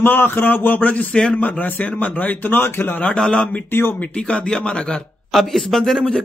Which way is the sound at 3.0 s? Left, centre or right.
Centre.